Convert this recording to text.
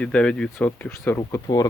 9% що це рукотворна.